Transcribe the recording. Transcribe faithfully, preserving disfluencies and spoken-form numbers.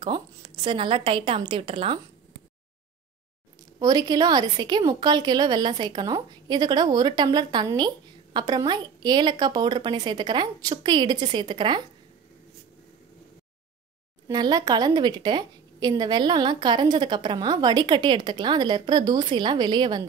So நல்லா டைட்டாக அமுத்தி விட்டுறலாம். ஒரு கிலோ அரிசிக்கு முக்கால் கிலோ வெல்லம் சேர்க்கணும். இது கூட ஒரு டம்ளர் தண்ணி, அப்புறமா ஏலக்காய் பவுட்ரு பண்ணி சேர்த்துக்கிறேன், சுக்கு இடித்து சேர்த்துக்கிறேன். நல்லா கலந்து விட்டுட்டு இந்த வெல்லம்லாம் கரைஞ்சதுக்கப்புறமா வடிகட்டி எடுத்துக்கலாம். அதில் இருக்கிற தூசிலாம் வெளியே வந்து.